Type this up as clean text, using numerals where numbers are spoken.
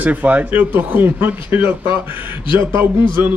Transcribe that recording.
Você faz. Eu tô com uma que já tá há alguns anos.